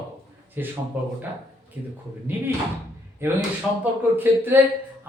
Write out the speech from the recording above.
সেই সম্পর্কটা কিন্তু খুবই নিবিড় এবং এই সম্পর্কের ক্ষেত্রে।